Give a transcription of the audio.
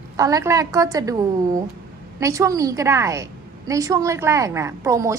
ตอนแรก ๆ ก็จะดู ในช่วงนี้ก็ได้ ในช่วงแรกๆนะโปรโม